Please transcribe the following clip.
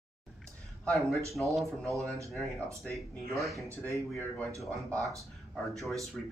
Hi, I'm Rich Nolan from Nolan Engineering in upstate New York, and today we are going to unbox our joist repair.